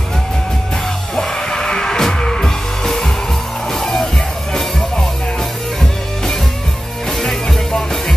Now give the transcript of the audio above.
Oh, yes, sir. Come on now. Shake what your mama.